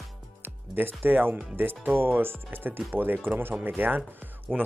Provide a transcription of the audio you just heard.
De este tipo de cromos aún me quedan unos